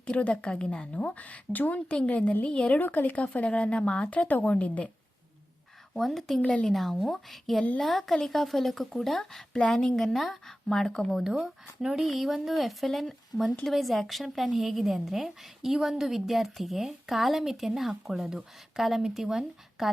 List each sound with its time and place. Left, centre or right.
0.1 s a woman's voice: left
0.9 s speech: left
2.8 s speech: left
5.9 s a woman's voice: centre
9.5 s a woman's voice: centre
11.2 s speech: centre
12.0 s a woman's voice: centre